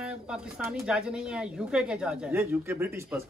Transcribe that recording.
पाकिस्तानी जज नहीं है, यूके के जज है। ये यूके ब्रिटिश।